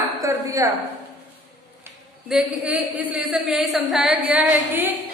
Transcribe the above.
कर दिया। देखिए, इस लेसन में यही समझाया गया है कि।